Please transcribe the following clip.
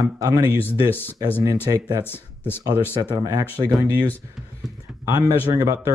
I'm going to use this as an intake. That's this other set that I'm actually going to use. I'm measuring about